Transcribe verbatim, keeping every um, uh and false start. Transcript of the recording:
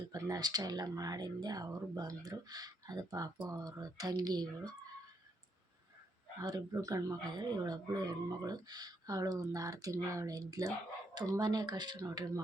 ಸ್ವಲ್ಪ ನಾಷ್ಟ ಎಲ್ಲ ಮಾಡಿಂದೆ ಅವರು ಬಂದರು. ಅದು ಪಾಪು ಅವರ ತಂಗಿ ಇವಳು. ಅವರಿಬ್ಬರು ಗಂಡು ಮಕ್ಕಳು, ಇವಳೊಬ್ಬಳು ಹೆಣ್ಮಗಳು. ಅವಳು ಒಂದು ಆರು ತಿಂಗಳು ಅವಳು ಇದ್ಲು. ತುಂಬಾ ಕಷ್ಟ ನೋಡಿರಿ.